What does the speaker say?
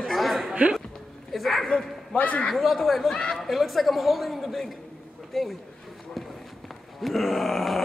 Is it, look, Monty, move out the way. Look, it looks like I'm holding the big thing.